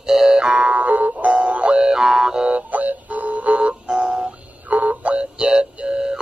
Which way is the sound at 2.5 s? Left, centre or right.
Right.